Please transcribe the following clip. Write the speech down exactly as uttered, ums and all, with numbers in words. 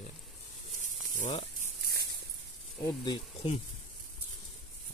Va oddiy qum.